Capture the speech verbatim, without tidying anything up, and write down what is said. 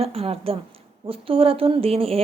అనర్థం. ఉస్తూరతున్ దీని.